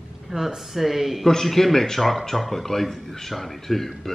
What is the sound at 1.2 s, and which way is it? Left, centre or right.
Speech, centre.